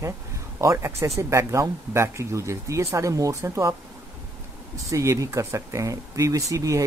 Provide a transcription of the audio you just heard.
है, और excessive background battery usage. तो ये सारे मोड्स हैं, तो आप इससे ये भी कर सकते हैं। प्रीवेसी भी है।